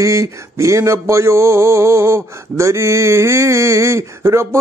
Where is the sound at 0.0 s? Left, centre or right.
Right.